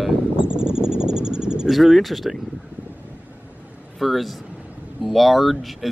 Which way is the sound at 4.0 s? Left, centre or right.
Centre.